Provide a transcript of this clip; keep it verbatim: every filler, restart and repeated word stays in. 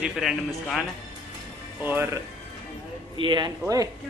मेरी फ्रेंड मुस्कान है और ये है ओए।